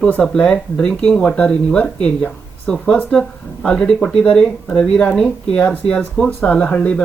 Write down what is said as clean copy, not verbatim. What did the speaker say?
To supply drinking water in your area? So first already ಕೊಟ್ಟಿದ್ದಾರೆ, ರವಿ ರಾಣಿ, KRCR school, Salahalli.